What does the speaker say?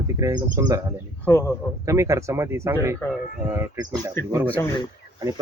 प्रतिक्रिया एकदम सुंदर आलेली. हो हो हो कमी खर्चामध्ये चांगली ट्रीटमेंट आहे आपली, बरोबर आहे? चांगलं आहे. आणि.